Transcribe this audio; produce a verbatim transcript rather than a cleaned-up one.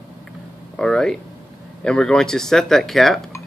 All right, and we're going to set that cap.